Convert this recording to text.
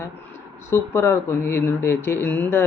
சூப்பராக இருக்கும். இதனுடைய இந்த.